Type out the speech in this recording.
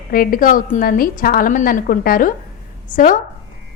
రెడ్గా అవుతుందని చాలామంది అనుకుంటారు. సో